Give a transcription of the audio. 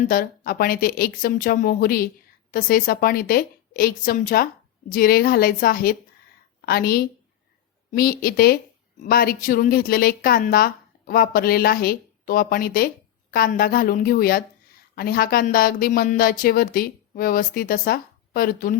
नंतर आपण इथे 1 चमचा मोहरी तसेच आपण इथे 1 चमचा जिरे घालायचं आहेत. आणि मी इथे बारीक चिरून घेतलेला एक कांदा वापरलेला आहे, तो आपण इथे कांदा घालून घेऊयात. आणि हा कांदा अगदी मंद आचेवरती व्यवस्थित असा परतून.